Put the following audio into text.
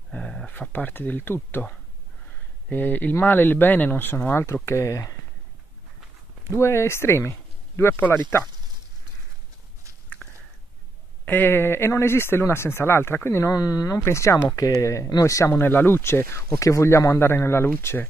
Fa parte del tutto. E il male e il bene non sono altro che due estremi, due polarità. E non esiste l'una senza l'altra, quindi non pensiamo che noi siamo nella luce o che vogliamo andare nella luce.